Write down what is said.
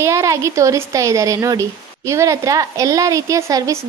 Clear ಆಗಿ ತೋರಿಸ್ತಾ ಇದ್ದಾರೆ ನೋಡಿ. ಇವರತ್ರ ಎಲ್ಲ ರೀತಿಯ ಸರ್ವಿಸ್.